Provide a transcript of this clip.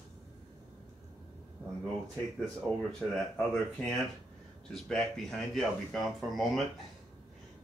I'll go take this over to that other can, which is back behind you. I'll be gone for a moment.